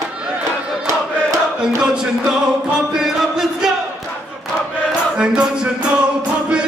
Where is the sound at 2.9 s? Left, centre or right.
Centre.